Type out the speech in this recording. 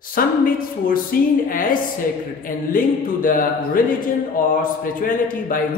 Some myths were seen as sacred and linked to the religion or spirituality by